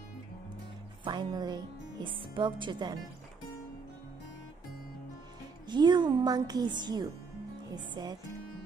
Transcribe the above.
Finally, he spoke to them. "You monkeys, you," he said.